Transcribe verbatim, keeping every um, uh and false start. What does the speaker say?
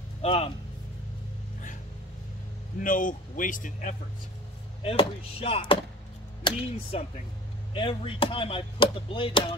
Um, no wasted efforts. Every shot means something. Every time I put the blade down,